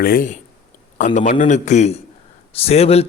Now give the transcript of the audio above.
அந்த மன்னனுக்கு சேவல்.